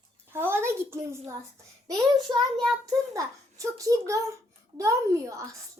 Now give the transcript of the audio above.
Havada gitmeniz lazım. Benim şu an yaptığım da çok iyi dönmüyor aslında.